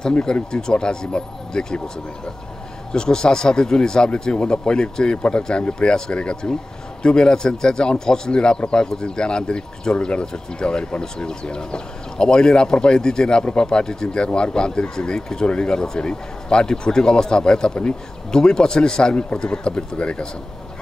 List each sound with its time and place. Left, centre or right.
0.2 s speech: centre
2.9 s speech: centre